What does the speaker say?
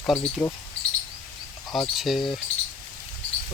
નમસ્કાર મિત્રો, આ છે.